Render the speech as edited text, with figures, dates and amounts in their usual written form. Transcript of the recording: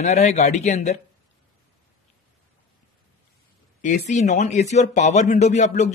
बना रहे गाड़ी के अंदर। AC, non AC और पावर विंडो भी आप लोग।